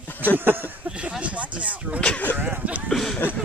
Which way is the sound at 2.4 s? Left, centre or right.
Right.